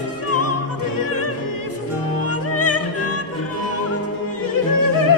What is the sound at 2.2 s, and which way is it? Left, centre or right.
Music, left.